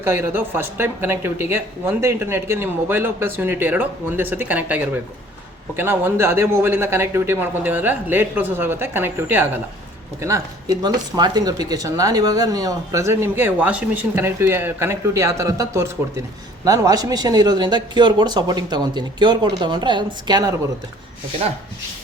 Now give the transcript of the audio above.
ಬೇಕಾಗಿರೋದು first time ಕನೆಕ್ಟಿವಿಟಿಗೆ ಒಂದೇ ಇಂಟರ್ನೆಟ್ಗೆ ನಿಮ್ಮ mobile plus unit ಎರಡು ಒಂದೇ ಸತಿ ಕನೆಕ್ಟ್ ಆಗಿರಬೇಕು, ಓಕೆನಾ? ಒಂದು ಅದೇ ಮೊಬೈಲಿಂದ ಕನೆಕ್ಟಿವಿಟಿ ಮಾಡ್ಕೊತೀವಿ ಅಂದರೆ ಲೇಟ್ ಪ್ರೊಸೆಸ್ ಆಗುತ್ತೆ, ಕನೆಕ್ಟಿವಿಟಿ ಆಗಲ್ಲ, ಓಕೆನಾ? ಇದು ಬಂದು smart thing application. ನಾನು ಇವಾಗ ನೀವು ಪ್ರೆಸೆಂಟ್ ನಿಮಗೆ washing machine connectivity ಯಾವ ಥರ ಅಂತ ತೋರಿಸ್ಕೊಡ್ತೀನಿ. ನಾನು ವಾಷಿಂಗ್ ಮಿಷಿನ್ ಇರೋದ್ರಿಂದ QR code supporting ತೊಗೊತೀನಿ. QR code ತೊಗೊಂಡ್ರೆ ಒಂದು ಸ್ಕ್ಯಾನರ್ ಬರುತ್ತೆ, ಓಕೆನಾ?